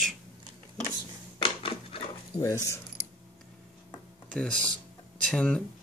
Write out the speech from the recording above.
With this 10